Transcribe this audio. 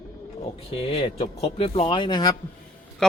โอเค จบครบเรียบร้อยนะครับ ก็